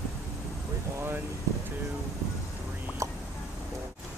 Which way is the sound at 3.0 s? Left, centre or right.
Right.